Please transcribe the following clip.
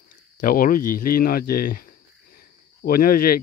Cov ua lub 8 hli no ces ua nyob ze.